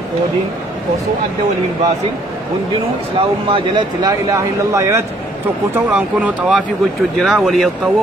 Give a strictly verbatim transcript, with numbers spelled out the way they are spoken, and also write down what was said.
Qoodiin osoo adda wal hin baasin hundinuu islaamummaa jalatti, laa ilaaha illallah jalatti tokko ta'uudhaan kunoo xawaafii gochuu jira. Walii.